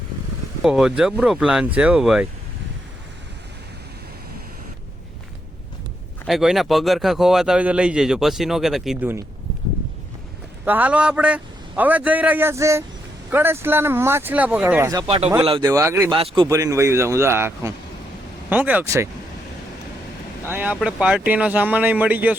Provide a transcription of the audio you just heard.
ઓહો, જબરો પ્લાન છે હો ભાઈ. આ કોઈના પગરખા ખોવાતા હોય તો લઈ જજો, પછી નો કહેતા કીધું નહીં. તો હાલો, આપણે હવે જઈ રહ્યા છે કડસલા ને માછલા પકડવા. ઝપાટો બોલાવી દેવો, આગળ બાસ્કુ ભરીને વયું જાઉં જો આખું. શું કે અક્ષય? અહીંયા આપણે પાર્ટીનો સામાન અહીં મળી ગયો.